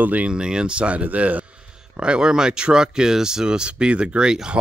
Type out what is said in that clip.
Building the inside of this. Right where my truck is, it will be the Great Hall.